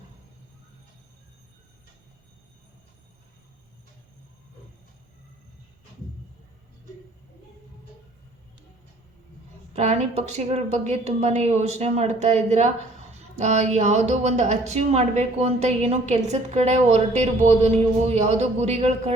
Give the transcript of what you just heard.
ಪ್ರಾಣಿ ಪಕ್ಷಿಗಳ ಬಗ್ಗೆ ತುಂಬಾ ಯೋಚನೆ ಮಾಡ್ತಾ ಇದ್ದೀರಾ. ಯಾವುದೋ ಒಂದು ಅಚೀವ್ ಮಾಡಬೇಕು ಅಂತ ಏನೋ ಕೆಲಸದ ಕಡೆ ಹೊರಟಿರ್ಬೋದು ನೀವು, ಯಾವುದೋ ಗುರಿಗಳ ಕಡೆ.